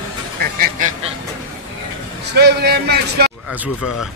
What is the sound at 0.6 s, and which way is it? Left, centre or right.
Duck, right.